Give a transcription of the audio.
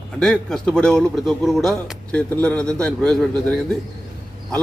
అంటే కష్టపడే వాళ్ళు ప్రతి ఒక్కరు కూడా తినలేరు అనేదంతా ఆయన ప్రవేశపెట్టడం జరిగింది.